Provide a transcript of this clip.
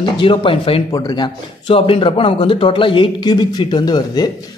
0.5 போட்டிருக்கேன். ஸோ அப்படின்றப்போ நமக்கு வந்து டோட்டலாக 8 கியூபிக் ஃபீட் வந்து வருது.